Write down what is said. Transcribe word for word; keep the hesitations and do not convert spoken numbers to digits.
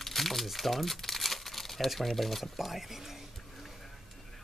When it's done, ask if anybody wants to buy anything.